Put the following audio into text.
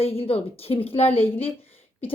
ilgili de olabilir. Kemiklerle ilgili bir